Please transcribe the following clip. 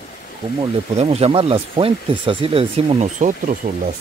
¿Cómo le podemos llamar? Las fuentes, así le decimos nosotros, o las